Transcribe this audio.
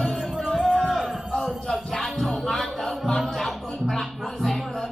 เจ้าช้างโชมาเกิดความเจ้าเกิดประหลักหัวแสงเกิด